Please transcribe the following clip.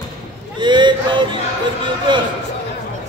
Yeah, Kobe. Way to be aggressive.